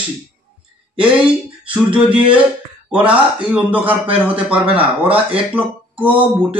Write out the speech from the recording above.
এই সূর্য দিয়ে ওরা এই অন্ধকার পার হতে পারবে না। ওরা 1 লক্ষ ভোটে।